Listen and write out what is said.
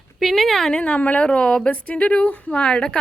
പിന്നെ ഞാൻ നമ്മളെ റോബസ്റ്റിന്റെ ഒരു വാഴ.